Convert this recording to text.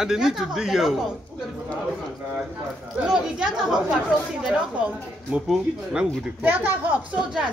And they need to dey here o. No, the Delta Hawk patrol team, they don't come. Mopo, now we go dey call. Delta Hawk soldiers.